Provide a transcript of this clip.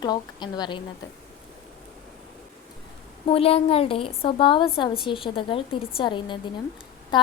Clock എന്ന് പറയുന്നത്. മൂലകങ്ങളുടെ സ്വഭാവ സവിശേഷതകൾ തിരിച്ചറിയുന്നതിനും.